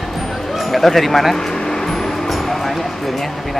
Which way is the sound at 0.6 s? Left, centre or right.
Centre.